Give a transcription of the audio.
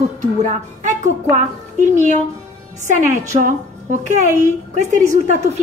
Cottura. Ecco qua il mio senecio, ok? Questo è il risultato finale.